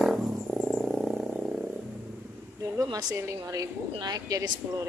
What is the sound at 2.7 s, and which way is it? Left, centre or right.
Speech, right.